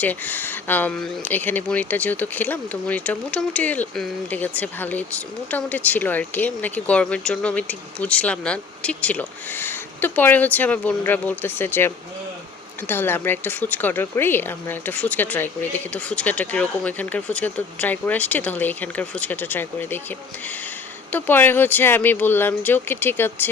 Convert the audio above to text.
যে এখানে মুড়িটা যেহেতু খেলাম, তো মুড়িটা মোটামুটি লেগেছে ভালোই, মোটামুটি ছিল আর কি, নাকি গরমের জন্য আমি ঠিক বুঝলাম না, ঠিক ছিল। তো পরে হচ্ছে আমার বোনরা বলতেছে যে তাহলে আমরা একটা ফুচকা অর্ডার করি, আমরা একটা ফুচকা ট্রাই করে দেখি তো ফুচকাটা কীরকম, এখানকার ফুচকা তো ট্রাই করে আসছি, তাহলে এখানকার ফুচকাটা ট্রাই করে দেখি। তো পরে হচ্ছে আমি বললাম যে ওকে ঠিক আছে।